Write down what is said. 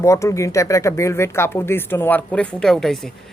Bottle green টাইপের একটা velvet কাপড় দিয়ে স্টোন ওয়ার্ক করে ফুটে উঠাইছে।